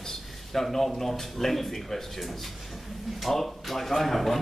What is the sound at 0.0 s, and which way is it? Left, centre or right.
Speech, centre.